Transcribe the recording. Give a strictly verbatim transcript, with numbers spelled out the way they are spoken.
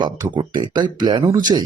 বাধ্য করতে। তাই প্ল্যান অনুযায়ী।